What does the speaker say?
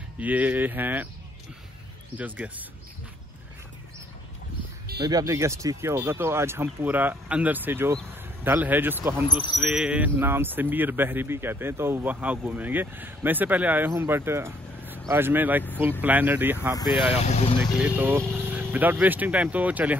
ये हैं just guess, मैं भी आपने गेस ठीक किया होगा। तो आज हम पूरा अंदर से जो डल है, जिसको हम दूसरे नाम से मीर बहरी भी कहते हैं, तो वहाँ घूमेंगे। मैं इससे पहले आया हूँ, बट आज मैं like full planet यहाँ पे आया हूँ घूमने के लिए। तो without wasting time तो चलिए।